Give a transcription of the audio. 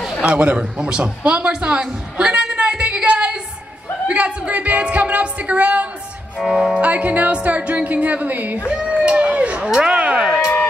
All right, whatever. One more song. One more song. We're gonna end the night. Thank you guys. We got some great bands coming up. Stick around. I can now start drinking heavily. All right.